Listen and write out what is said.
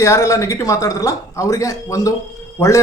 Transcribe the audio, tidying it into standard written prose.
ಯಾರೆಲ್ಲ ನೆಗೆಟಿವ್ ಮಾತಾಡಿದ್ರಲ್ಲ, ಅವರಿಗೆ ಒಂದು ಒಳ್ಳೆಯ.